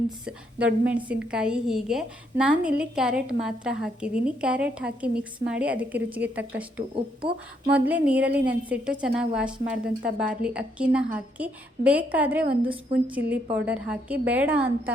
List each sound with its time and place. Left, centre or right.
0.3 s a woman's voice: centre
6.9 s speech: right
7.7 s a woman's voice: centre